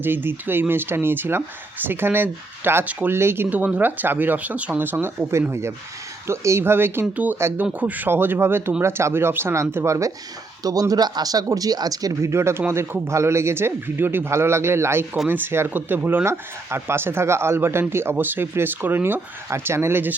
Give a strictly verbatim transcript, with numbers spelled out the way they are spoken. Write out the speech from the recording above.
যেই দ্বিতীয় ইমেজটা নিয়েছিলাম, সেখানে টাচ করলেই কিন্তু বন্ধুরা চাবির অপশান সঙ্গে সঙ্গে ওপেন হয়ে যাবে। তো এইভাবে কিন্তু একদম খুব সহজভাবে তোমরা চাবির অপশান আনতে পারবে। তো বন্ধুরা, আশা করছি আজকের ভিডিওটা তোমাদের খুব ভালো লেগেছে। ভিডিওটি ভালো লাগলে like, comment, share করতে ভুলো না। আর পাশে থাকা অল বাটনটি অবশ্যই প্রেস করে নিও। আর চ্যানেলে যে